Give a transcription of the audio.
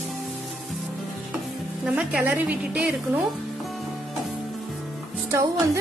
நம்ம கிளறி விட்டுட்டே இருக்கணும். ஸ்டவ் வந்து